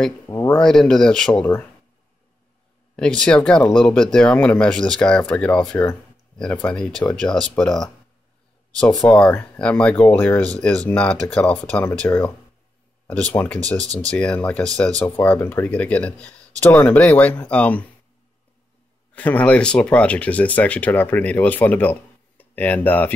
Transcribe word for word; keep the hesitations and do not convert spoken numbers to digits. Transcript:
Right, right into that shoulder. And you can see I've got a little bit there. I'm gonna measure this guy after I get off here, and if I need to adjust. But, uh, so far, uh, my goal here is, is not to cut off a ton of material. I just want consistency, and like I said, so far I've been pretty good at getting it. Still learning, but anyway, um, my latest little project is it's actually turned out pretty neat. It was fun to build. And, uh, if